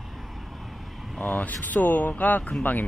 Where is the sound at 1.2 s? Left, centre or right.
Left.